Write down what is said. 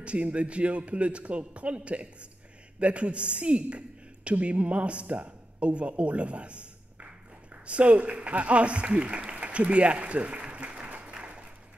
In the geopolitical context that would seek to be master over all of us. So I ask you to be active.